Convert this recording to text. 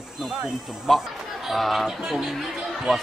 ក្នុងភូមិចំបក់ ឃុំវត្ត។